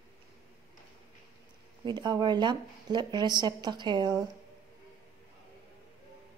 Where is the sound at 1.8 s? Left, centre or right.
Centre.